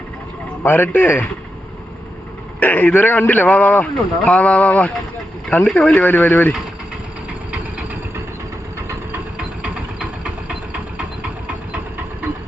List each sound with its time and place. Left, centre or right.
0.6 s a man's voice: left
2.6 s a man's voice: left